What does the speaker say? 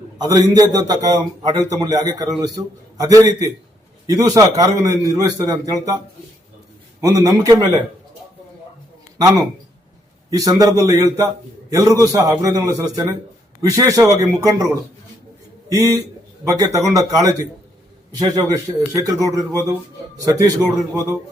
ಅದರ ಹಿಂದೆ ಇದ್ದಂಥ ಆಡಳಿತ ಮಂಡಳಿ ಹಾಗೆ ಕಾರ್ಯನಿರ್ವಹಿಸಿತು, ಅದೇ ರೀತಿ ಇದು ಸಹ ಕಾರ್ಯವನ್ನು ನಿರ್ವಹಿಸ್ತದೆ ಅಂತ ಹೇಳ್ತಾ, ಒಂದು ನಂಬಿಕೆ ಮೇಲೆ ನಾನು ಈ ಸಂದರ್ಭದಲ್ಲಿ ಹೇಳ್ತಾ ಎಲ್ರಿಗೂ ಸಹ ಅಭಿನಂದನೆಗಳು ಸಲ್ಲಿಸ್ತೇನೆ. ವಿಶೇಷವಾಗಿ ಮುಖಂಡರುಗಳು ಈ ಬಗ್ಗೆ ತಗೊಂಡ ಕಾಳಜಿ, ವಿಶೇಷವಾಗಿ ಶೇಖರ್ ಗೌಡ್ರು ಇರ್ಬೋದು, ಸತೀಶ್ ಗೌಡ್ರು ಇರ್ಬೋದು.